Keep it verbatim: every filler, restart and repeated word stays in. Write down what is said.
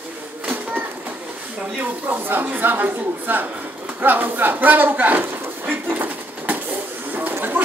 Там левую, правую. Сам, сам, Артур, сам. Права рука, права рука. Закрой.